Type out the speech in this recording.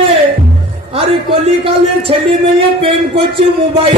আরে কলিকালের ছেলে মেয়ে প্রেম করছে মোবাইল।